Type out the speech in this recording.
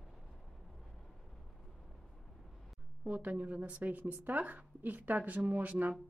Вот они уже на своих местах. Их также можно